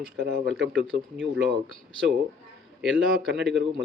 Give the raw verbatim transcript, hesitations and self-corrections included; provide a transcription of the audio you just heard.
ನಮಸ್ಕಾರ, welcome to the new vlog. So ಎಲ್ಲ ಕನ್ನಡಿಗರಿಗೂ.